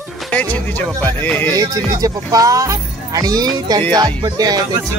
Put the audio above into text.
हे चिंदीचे पप्पा हे. हे चिंदीचे पप्पा आणि त्यांचा आज बर्थडे आहे त्यांची.